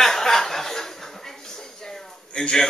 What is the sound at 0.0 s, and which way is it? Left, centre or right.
Chuckle, centre.